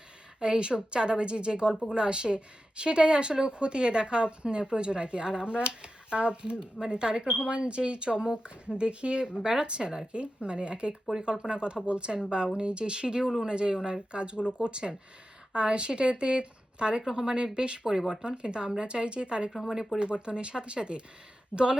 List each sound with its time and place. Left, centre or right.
0.3 s speech: right
19.5 s speech: centre
20.0 s speech: right